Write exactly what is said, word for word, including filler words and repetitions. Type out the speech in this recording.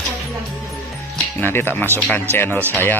Nanti tak masukkan channel saya.